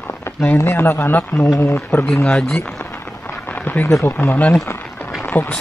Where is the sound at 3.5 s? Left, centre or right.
Left.